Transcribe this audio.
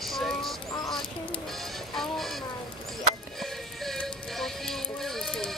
I want mine to be edited.